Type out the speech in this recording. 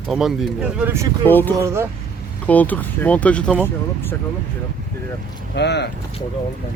Aman diyeyim ya. Biz böyle bir şey kuruyoruz bu arada. Koltuk montajı tamam. Şey alalım, bıçak alalım mı? Şöyle. Ha. Orada alalım.